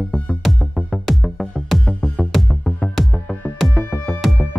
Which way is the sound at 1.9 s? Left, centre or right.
Left.